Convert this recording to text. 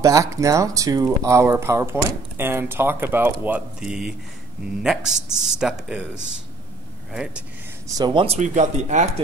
Back now to our PowerPoint and talk about what the next step is, right? So once we've got the active